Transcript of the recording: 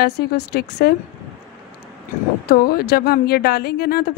ऐसी को स्टिक से। तो जब हम ये डालेंगे ना तो।